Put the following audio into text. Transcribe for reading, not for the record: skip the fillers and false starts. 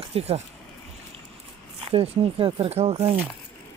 Тактика. Техника тркалкање.